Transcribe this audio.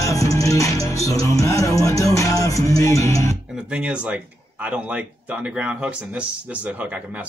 For me, so no matter what, they'll ride for me. And the thing is, like, I don't like the underground hooks, and this is a hook I can mess